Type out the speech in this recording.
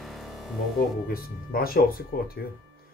먹어보겠습니다. 맛이 없을 것 같아요.